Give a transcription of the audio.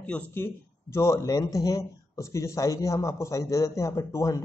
कि उसकी जो लेंथ है, उसकी जो साइज है, हम आपको साइज दे देते हैं यहाँ पे 200।